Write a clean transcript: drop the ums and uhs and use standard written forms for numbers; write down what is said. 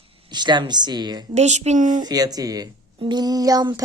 İşlemcisi iyi. 5000 Fiyatı iyi. Miliamper.